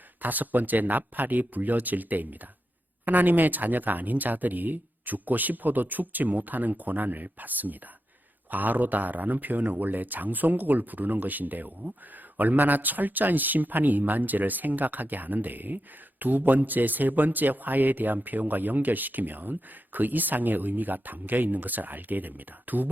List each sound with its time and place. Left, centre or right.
0.2 s speech: right